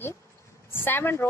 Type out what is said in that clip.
7 row.